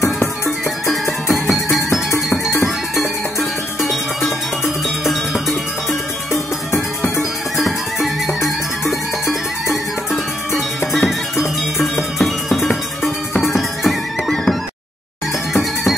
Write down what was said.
(no speech)